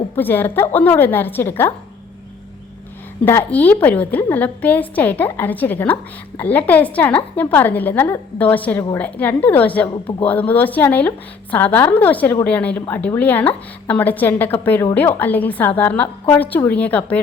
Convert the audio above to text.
ഉപ്പ് ചേർത്ത് ഒന്നുകൂടി ഒന്ന് അരച്ചെടുക്കാം. ദാ ഈ പരുവത്തിൽ നല്ല പേസ്റ്റായിട്ട് അരച്ചെടുക്കണം. നല്ല ടേസ്റ്റാണ്. ഞാൻ പറഞ്ഞില്ലേ, നല്ല ദോശയുടെ കൂടെ, രണ്ട് ദോശ, ഇപ്പോൾ ഗോതമ്പ് ദോശയാണേലും സാധാരണ ദോശയുടെ കൂടെയാണേലും അടിപൊളിയാണ്. നമ്മുടെ ചെണ്ടക്കപ്പയുടെ കൂടെയോ അല്ലെങ്കിൽ സാധാരണ കുഴച്ച് പുഴുങ്ങിയ കപ്പയുടെ.